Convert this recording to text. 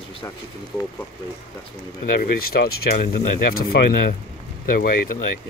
We start kicking the ball properly, that's when we make And everybody starts gelling, don't they? They have to find their way, don't they?